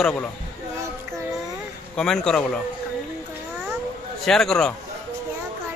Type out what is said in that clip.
କର ବୋଲ। ଲାଇକ୍ କର। କମେଣ୍ଟ କର ବୋଲ। କମେଣ୍ଟ କର। ସେୟାର କର। ସେୟାର।